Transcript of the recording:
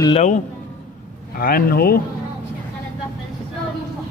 لو عنه.